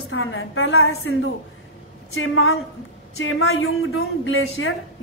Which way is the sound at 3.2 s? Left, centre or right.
Left.